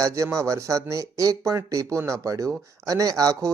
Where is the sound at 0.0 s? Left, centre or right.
Right.